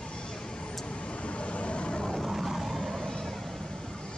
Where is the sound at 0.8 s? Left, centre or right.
Left.